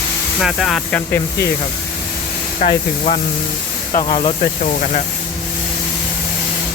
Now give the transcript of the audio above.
น่าจะอัดกันเต็มที่ครับ ใกล้ถึงวันต้องเอารถไปโชว์กันแล้ว